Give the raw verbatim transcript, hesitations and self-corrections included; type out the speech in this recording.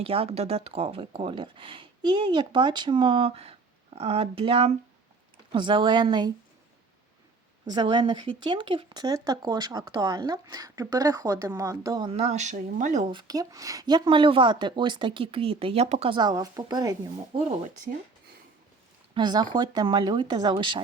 Як додатковий колір. І, як бачимо, для зелений, зелених відтінків це також актуально. Переходимо до нашої мальовки. Як малювати ось такі квіти, я показала в попередньому уроці. Заходьте, малюйте, залишайте.